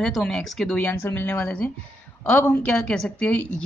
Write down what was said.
है, तो हमें x के दो ही आंसर मिलने वाले थे। अब हम क्या कह सकते हैं?